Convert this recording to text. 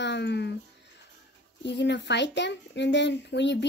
You're gonna fight them, and then when you beat